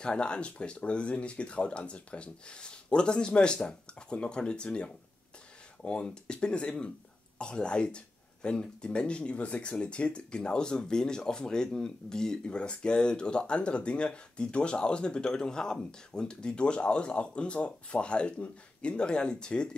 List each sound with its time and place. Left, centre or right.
0.0 s speech: left